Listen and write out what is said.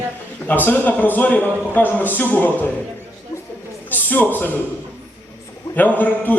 Абсолютно прозорі, вам покажемо всю бухгалтерію. Всю абсолютно. Я вам гарантую.